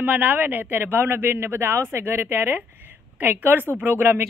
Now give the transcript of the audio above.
મહેમાન આવે ને ત્યારે ભાવનાબેન ને બધા આવશે ઘરે, ત્યારે કંઈક કરશું પ્રોગ્રામ.